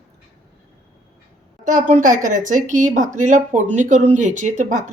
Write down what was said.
आता आपण काय करायचं आहे की भाकरीला फोडणी करून घ्यायची. तर भाकरी.